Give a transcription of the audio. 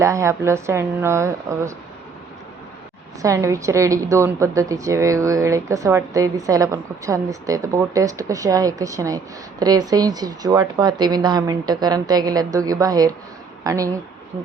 आहे आपलं sandwich ready, दोन पद्धतीचे वेगवेगळे. कसं वाटतंय? दिसायला पण खूप छान दिसतंय. तर बघू टेस्ट कशी आहे, कशी नाही. तर हे सईची वाट पाहते मी 10 मिनटं, कारण त्या गेल्यात दोघी बाहेर आणि.